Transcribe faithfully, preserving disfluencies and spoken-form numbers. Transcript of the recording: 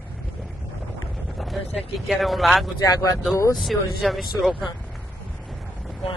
Então, esse aqui que era um lago de água doce, hoje já misturou com a, com a